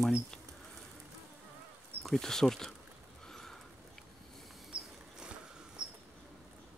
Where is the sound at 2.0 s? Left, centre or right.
Centre.